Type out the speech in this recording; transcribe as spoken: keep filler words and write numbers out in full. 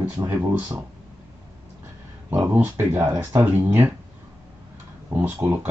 Na Revolução. Agora vamos pegar esta linha, vamos colocar.